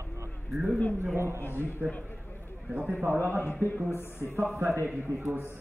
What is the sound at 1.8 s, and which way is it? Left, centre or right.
A man's voice, right.